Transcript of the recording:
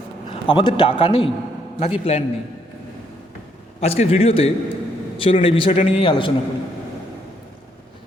আমাদের টাকা নেই নাকি প্ল্যান নেই? আজকের ভিডিওতে চলুন এই বিষয়টা নিয়েই আলোচনা করি।